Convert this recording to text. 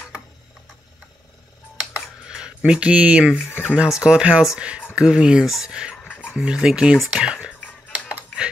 Mickey Mouse Clubhouse, Goofy's Thinking Camp.